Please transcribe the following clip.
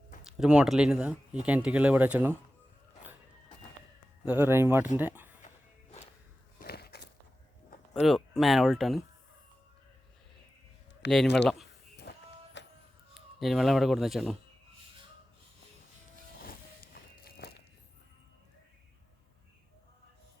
ഒരു motor line ഇതാ ഈ കിണറ്റിക്കുള്ള ഇവിടെ വെച്ചിരുന്നു. ഇത് റെയിൻ വാട്ടറിന്റെ ഒരു മാനോൾട്ടാണ്. ലൈൻ വെള്ളം ഇവിടെ കൊടുന്ന് വെച്ചിരുന്നു.